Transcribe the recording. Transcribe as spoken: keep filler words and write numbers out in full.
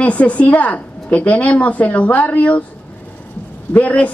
Necesidad que tenemos en los barrios de